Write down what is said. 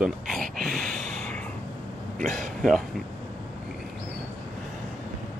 Dann. Ja.